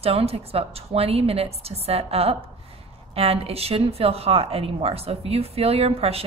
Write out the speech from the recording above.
Stone takes about 20 minutes to set up, and it shouldn't feel hot anymore. So if you feel your impression